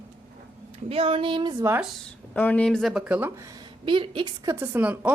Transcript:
Bir örneğimiz var. Örneğimize bakalım. Bir x katısının